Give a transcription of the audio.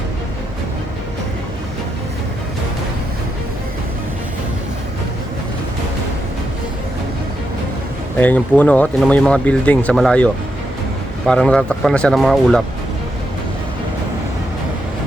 Ayan yung puno, oh. Tingnan mo yung mga building sa malayo. Parang natatakpan na siya ng mga ulap.